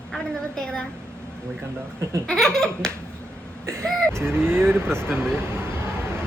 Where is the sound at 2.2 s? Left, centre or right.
Centre.